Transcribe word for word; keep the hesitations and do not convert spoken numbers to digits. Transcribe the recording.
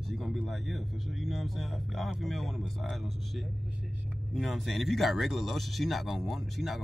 She gonna be like, yeah, for sure. You know what I'm saying? All female want a massage on some shit. You know what I'm saying? If you got regular lotion, she not gonna want it. She not gonna.